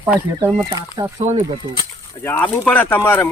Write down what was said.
ખેતરમાં તાક તાક છો નહીં બધું. આબુ પડે તમારે.